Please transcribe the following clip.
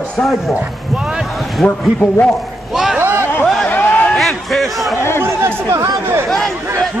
Sidewalk. What? Where people walk. What? And piss. Put it next to Muhammad.